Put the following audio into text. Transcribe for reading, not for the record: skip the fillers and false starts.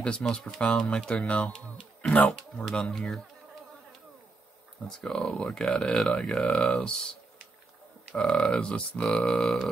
Deepest, most profound, might there? No. No, we're done here. Let's go look at it, I guess. Is this the...